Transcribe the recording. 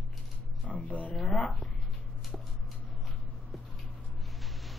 Dobra.